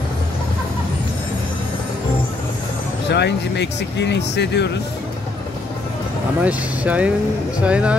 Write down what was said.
Şahincim, eksikliğini hissediyoruz. Ama Şahin abi.